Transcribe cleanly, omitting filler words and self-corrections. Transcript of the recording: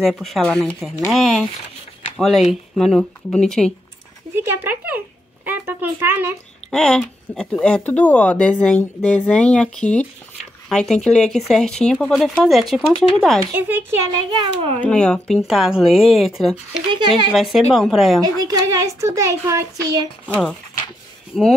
Quiser puxar lá na internet. Olha aí, Manu, que bonitinho. Esse aqui é pra quê? É pra contar, né? É tudo, ó, desenho aqui. Aí tem que ler aqui certinho pra poder fazer. É tipo uma atividade. Esse aqui é legal, olha. Aí, ó, pintar as letras. Esse aqui Gente, vai ser bom pra ela. Esse aqui eu já estudei com a tia. Ó.